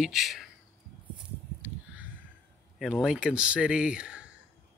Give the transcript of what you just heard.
Beach in Lincoln City.